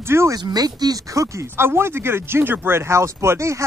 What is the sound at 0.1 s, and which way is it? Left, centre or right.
Speech, right.